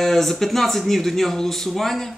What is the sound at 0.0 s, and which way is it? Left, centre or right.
Speech, centre.